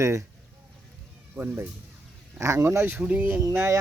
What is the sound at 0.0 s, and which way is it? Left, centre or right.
Speech, right.